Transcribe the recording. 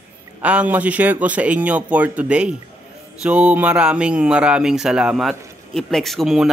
Ang masishare ko sa inyo for today. So maraming maraming salamat. I-flex ko muna.